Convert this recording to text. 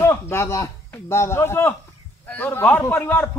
बाबा बाबा। जो जो तोर घर परिवार।